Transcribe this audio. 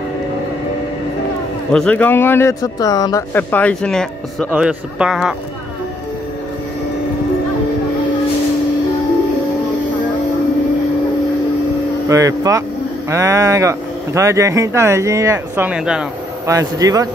我是刚刚列车长的110年12月18号。瑞发，那个台捷运淡水新线双连站了，8点17分。